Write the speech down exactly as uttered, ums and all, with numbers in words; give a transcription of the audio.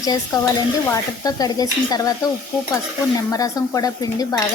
చేసుకోవాలండి. వాటర్తో కడిగేసిన తర్వాత ఉప్పు, పసుపు, నిమ్మరసం కూడా పిండి బాగా.